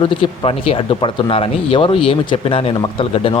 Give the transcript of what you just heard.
అభివృద్ధికి పనికి అడ్డుపడుతున్నారని, ఎవరు ఏమి చెప్పినా నేను మక్తల్ గడ్డను.